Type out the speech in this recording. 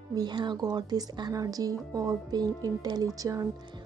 We have got this energy of being intelligent.